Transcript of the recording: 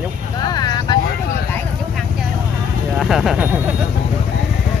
Có bánh có gì đãi con chú ăn chơi. Dạ.